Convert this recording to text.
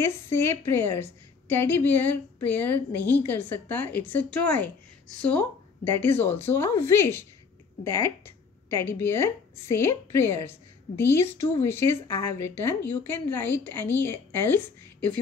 Say prayers. Teddy bear prayer नहीं कर सकता, it's a toy. So that is also a wish that teddy bear say prayers. These two wishes I have written. You can write any else if you.